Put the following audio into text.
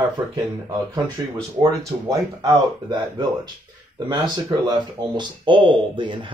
African country, was ordered to wipe out that village. The massacre left almost all the